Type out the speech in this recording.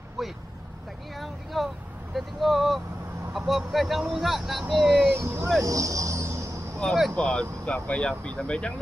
Weh, tak ni hang singgah. Kita singgah apa pakai Changlu tak nak ambil insurans. Apa susah payah pergi sampai Changlu.